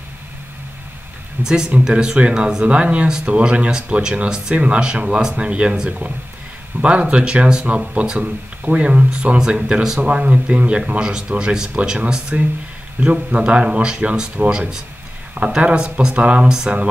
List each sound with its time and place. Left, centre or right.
1.4 s speech: centre
15.3 s speech: right